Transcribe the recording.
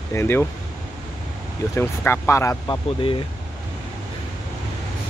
Entendeu? E eu tenho que ficar parado para poder.